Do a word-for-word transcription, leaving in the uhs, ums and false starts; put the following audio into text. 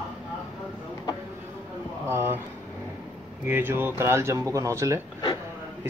आ, ये जो कराल जंबो का नोज़ल है।